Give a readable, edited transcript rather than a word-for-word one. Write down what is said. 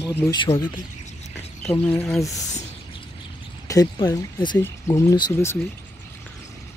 बहुत बहुत स्वागत है। तो मैं आज खेत पर आया हूँ, ऐसे ही घूमने सुबह सुबह।